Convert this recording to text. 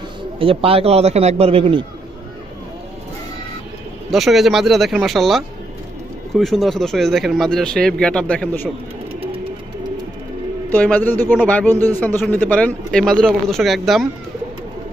এই যে পায়ের কালার দেখেন একবার বেগুনি। দর্শক এই যে মাদিরা দেখেন মাশাআল্লাহ খুবই সুন্দর আছে দর্শক। এই দেখেন মাদিরার shape get up দেখেন দর্শক। তো এই মাদিরা যদি কোনো ভাই বন্ধু দর্শক নিতে পারেন, এই মাদিরা দর্শক একদম।